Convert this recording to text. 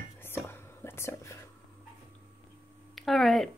So let's serve. All right.